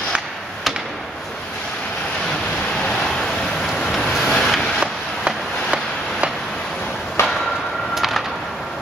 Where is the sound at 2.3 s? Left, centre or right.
Centre.